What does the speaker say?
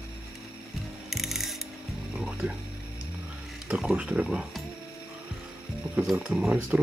Ух ти. Також треба показати майстру.